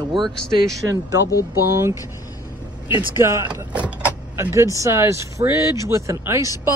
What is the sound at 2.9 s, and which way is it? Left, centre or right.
Speech, right.